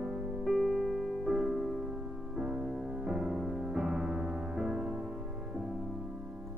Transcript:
(no speech)